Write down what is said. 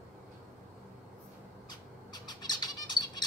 (no speech)